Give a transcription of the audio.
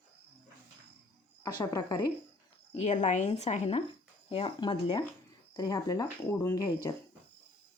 अशा प्रकारे या लाईन्स आहे ना या मधल्या, तर ह्या आपल्याला ओढून घ्यायच्यात.